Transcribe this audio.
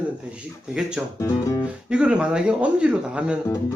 되겠죠. 이거를 만약에 엄지로 다 하면.